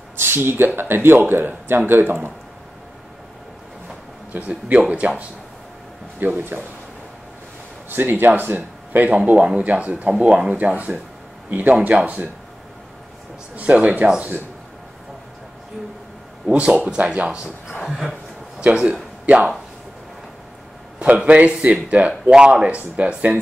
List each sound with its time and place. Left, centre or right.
0.2 s speech: right
4.3 s speech: right
6.1 s speech: right
7.9 s speech: right
9.1 s speech: right
13.6 s speech: right
16.5 s speech: right
17.8 s speech: centre
18.6 s speech: right
21.0 s speech: right